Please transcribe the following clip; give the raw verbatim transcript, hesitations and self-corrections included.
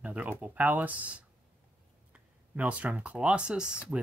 Another Opal Palace. Maelstrom Colossus with